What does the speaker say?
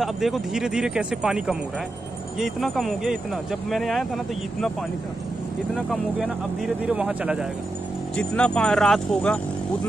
अब देखो धीरे धीरे कैसे पानी कम हो रहा है। ये इतना कम हो गया, इतना। जब मैंने आया था ना तो ये इतना पानी था, इतना कम हो गया ना। अब धीरे धीरे वहाँ चला जाएगा। जितना रात होगा उतना।